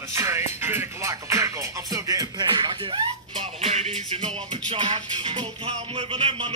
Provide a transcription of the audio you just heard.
Ashamed, big like a pickle. I'm still getting paid. I get by the ladies, you know I'm in charge. Both how I'm living and my